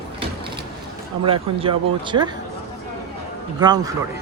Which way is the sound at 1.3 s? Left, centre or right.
Centre.